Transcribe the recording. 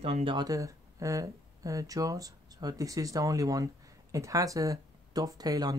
On the other jaws, so this is the only one. It has a dovetail on.